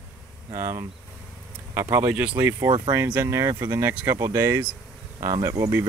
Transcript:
I'll probably just leave 4 frames in there for the next couple days. It will be